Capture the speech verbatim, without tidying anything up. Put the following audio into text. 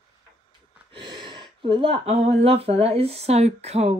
But that, oh, I love that. That is so cool.